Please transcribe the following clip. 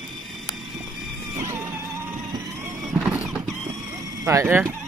Right there.